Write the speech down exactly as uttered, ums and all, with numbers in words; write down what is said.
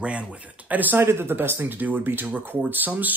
Ran with it. I decided that the best thing to do would be to record some